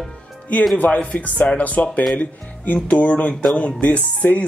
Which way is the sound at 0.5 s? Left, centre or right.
Left.